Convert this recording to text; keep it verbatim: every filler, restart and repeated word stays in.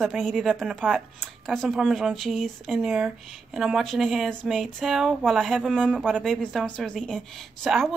Up and heat it up in the pot. Got some Parmesan cheese in there, and I'm watching The Handmaid's Tale while I have a moment while the baby's downstairs eating. So I will.